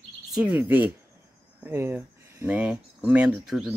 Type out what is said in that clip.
Se viver, É. né? Comendo tudo.